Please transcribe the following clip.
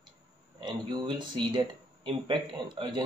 And you will see that impact and urgency.